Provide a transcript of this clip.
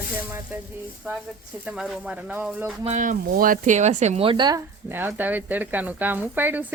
જય માતાજી, સ્વાગત છે તમારું અમારા નવા વ્લોગમાં. મોવાથી એવા છે મોડા ને આવતા હવે તડકાનું કામ ઉપાડ્યું છે.